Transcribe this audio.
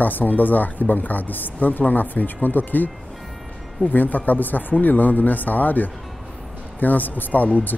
Das arquibancadas, tanto lá na frente quanto aqui, o vento acaba se afunilando nessa área. Tem os taludes.